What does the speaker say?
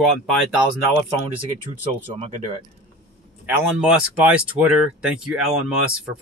Go out and buy a $1,000 phone just to get Truth Social. I'm not going to do it. Elon Musk buys Twitter. Thank you, Elon Musk, for